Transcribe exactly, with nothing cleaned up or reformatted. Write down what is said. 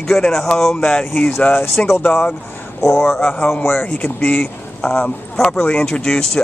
Good in a home that he's a single dog or a home where he can be um, properly introduced to.